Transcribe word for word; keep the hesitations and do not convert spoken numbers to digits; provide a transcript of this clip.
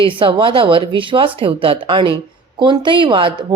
ते संवादावर विश्वास ठेवतात आणि कोणतेही वाद.